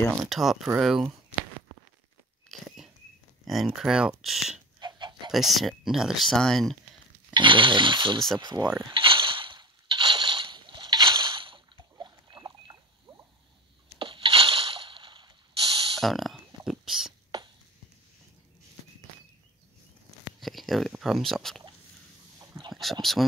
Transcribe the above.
Get on the top row. Okay. And then crouch. Place another sign and go ahead and fill this up with water. Oh no. Oops. Okay, there we go. Problem solved. Make sure I'm swimming.